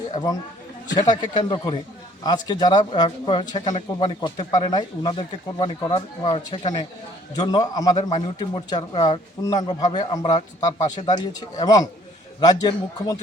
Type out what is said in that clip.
এবং সেটাকে কেন্দ্র করে আজকে যারা সেখানে কোরবানি করতে পারে নাই, ওনাদেরকে কোরবানি করার সেখানে জন্য আমাদের মাইনরিটি মোর্চার পূর্ণাঙ্গভাবে আমরা তার পাশে দাঁড়িয়েছি এবং রাজ্যের মুখ্যমন্ত্রী।